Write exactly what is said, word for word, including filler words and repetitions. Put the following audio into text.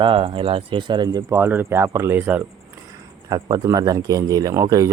ఇలా చేశారని చెప్పి ఆల్రెడీ పేపర్లు వేశారు. కాకపోతే మరి దానికి ఏం చేయలేము. ఓకే.